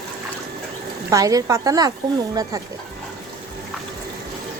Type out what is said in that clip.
বাইরের পাতা না খুব নোংরা থাকে।